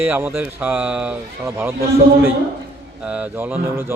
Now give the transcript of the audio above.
আমাদের সারা ভারতবর্ষ জুড়েই জওহরলাল নেহরু।